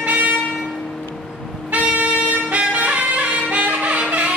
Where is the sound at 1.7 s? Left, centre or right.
Right.